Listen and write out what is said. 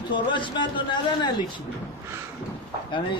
Torba çimento neden 50 kilo? Yani.